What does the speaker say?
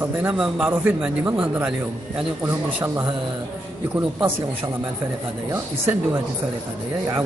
قسنطينه معروفين، ما عندي ما نهضر عليهم، يعني نقول لهم ان شاء الله يكونوا patients ان شاء الله مع الفريق هذايا، يساندوا هذا الفريق هذايا.